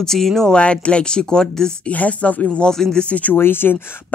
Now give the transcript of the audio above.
You know what, like, she got this herself involved in this situation.